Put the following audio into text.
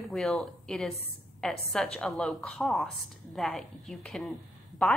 Goodwill, it is at such a low cost that you can buy.